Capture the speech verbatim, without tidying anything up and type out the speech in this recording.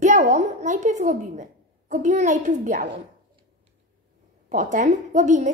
Białą najpierw robimy. Robimy najpierw białą. Potem robimy.